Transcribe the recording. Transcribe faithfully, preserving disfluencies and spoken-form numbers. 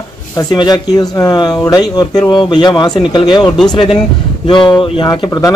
हंसी मजाक की उड़ाई और फिर वो भैया वहाँ से निकल गए। और दूसरे दिन जो यहाँ के प्रधान।